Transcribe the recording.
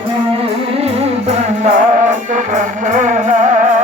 ڈنڈوت بندنا۔